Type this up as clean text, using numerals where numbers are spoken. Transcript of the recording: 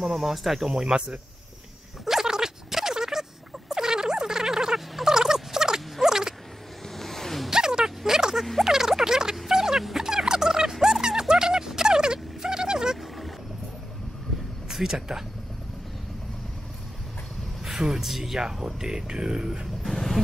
まま回したいと思います。着いちゃった。富士屋ホテル。